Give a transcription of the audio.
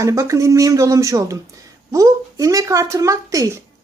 Yani bakın ilmeğimi dolamış oldum. Bu ilmek artırmak değil.